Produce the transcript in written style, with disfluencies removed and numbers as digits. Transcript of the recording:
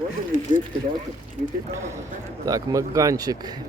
Так, Меганчик.